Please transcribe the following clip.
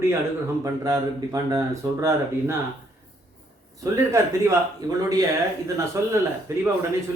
அனுகிரகம் பண்ணுறார், இப்படி சொல்கிறார் அப்படின்னா சொல்லியிருக்கார் பெரியவா. இவளுடைய இதை நான் சொல்லலை, பெரியவா உடனே.